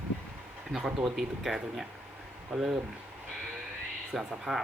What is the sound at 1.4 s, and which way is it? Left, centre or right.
Speech, centre.